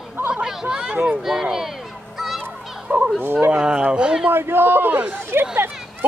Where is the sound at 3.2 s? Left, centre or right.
Right.